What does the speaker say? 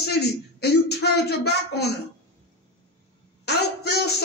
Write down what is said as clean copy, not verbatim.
City and you turned your back on them. I don't feel